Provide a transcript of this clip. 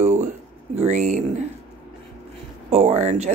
Green, orange, and